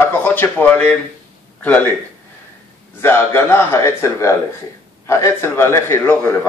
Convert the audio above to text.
הכוחות שפועלים כללית זה ההגנה, האצ"ל והלח"י. האצ"ל והלח"י לא רלוונטיים.